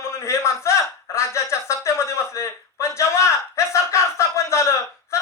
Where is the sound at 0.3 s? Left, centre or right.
Left.